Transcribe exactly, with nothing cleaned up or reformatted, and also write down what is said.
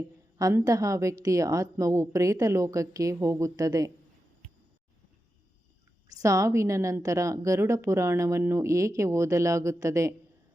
ಅಂತಹ ವ್ಯಕ್ತಿಯ ಆತ್ಮವು ಪ್ರೇತಲೋಕಕ್ಕೆ ಹೋಗುತ್ತದೆ. ಸಾವಿನ ನಂತರ ಗರುಡ ಪುರಾಣವನ್ನು ಏಕೆ ಓದಲಾಗುತ್ತದೆ?